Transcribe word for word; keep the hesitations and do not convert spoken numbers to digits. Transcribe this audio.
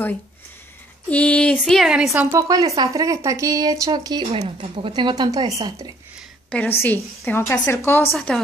Hoy. Y sí, organizar un poco el desastre que está aquí hecho aquí. Bueno, tampoco tengo tanto desastre. Pero sí, tengo que hacer cosas, tengo